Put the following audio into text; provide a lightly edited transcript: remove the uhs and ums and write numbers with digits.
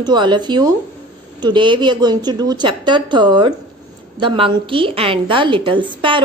To all of you. Today we are going to do chapter 3rd, The Monkey and the Little Sparrow.